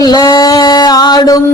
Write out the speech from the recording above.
ஆடும்.